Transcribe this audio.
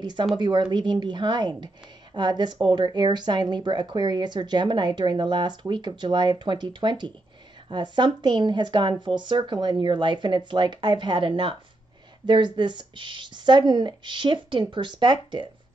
Some of you are leaving behind this older air sign, Libra, Aquarius, or Gemini, during the last week of July of 2020. Something has gone full circle in your life, and it's like, I've had enough. There's this sudden shift in perspective.